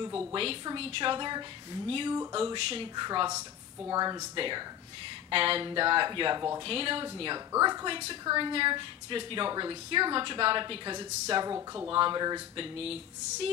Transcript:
Move away from each other, new ocean crust forms there. And you have volcanoes and you have earthquakes occurring there. It's just you don't really hear much about it because it's several kilometers beneath sea.